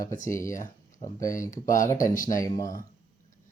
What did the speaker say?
അപ്പം ചെയ്യുക റബ്ബേ, എനിക്കിപ്പോൾ ആകെ ടെൻഷനായി ഉമ്മ.